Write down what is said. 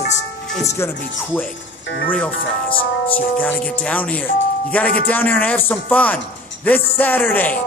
It's going to be quick, real fast. So you got to get down here. You got to get down here and have some fun this Saturday.